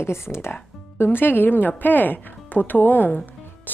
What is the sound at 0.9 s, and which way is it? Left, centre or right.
Speech, left.